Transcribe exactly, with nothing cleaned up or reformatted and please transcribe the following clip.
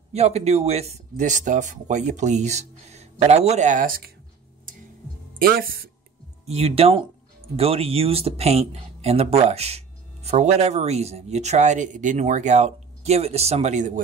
Y'all can do with this stuff what you please. But I would ask, if you don't go to use the paint and the brush for whatever reason, you tried it, it didn't work out, give it to somebody that will.